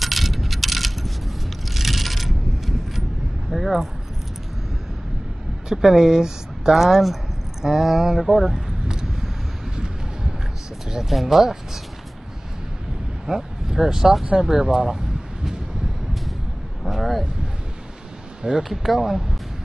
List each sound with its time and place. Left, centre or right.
0.0 s coin: centre
3.5 s speech: centre
5.7 s speech: centre
6.8 s speech: centre
11.0 s speech: centre
13.3 s speech: centre
16.8 s speech: centre
18.6 s speech: centre